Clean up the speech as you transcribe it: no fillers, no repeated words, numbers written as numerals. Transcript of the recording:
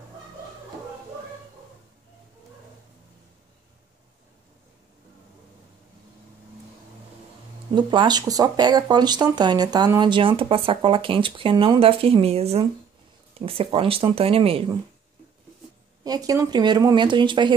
No plástico só pega a cola instantânea, tá? Não adianta passar cola quente porque não dá firmeza. Tem que ser cola instantânea mesmo. E aqui no primeiro momento a gente vai